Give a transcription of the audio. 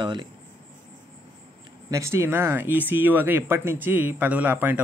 కావాలి. నెక్స్ట్ ఈయన ఈ సీఈఓగా ఎప్పటి నుంచి పదవిలో అపాయింట్?